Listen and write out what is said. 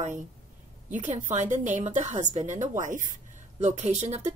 You can find the name of the husband and the wife, location of the